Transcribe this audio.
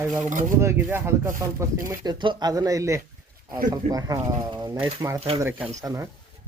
ಇವಾಗ ಮುಗಿದೋಗಿದೆ. ಅದಕ್ಕೆ ಸ್ವಲ್ಪ ಸಿಮೆಂಟ್ ಇತ್ತು, ಅದನ್ನ ಇಲ್ಲಿ ಸ್ವಲ್ಪ ನೈಸ್ ಮಾಡ್ತಾ ಇದ್ದಾರೆ ಕೆಲಸನ.